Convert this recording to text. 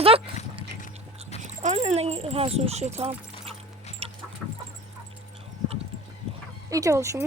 Aynen, ha, su içiyor, tamam. İyice oluşum.